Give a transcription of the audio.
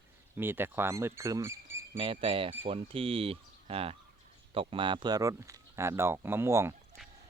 มีแต่ความมืดครึ้ม แม้แต่ฝนที่ ตกมาเพื่อรด ดอกมะม่วง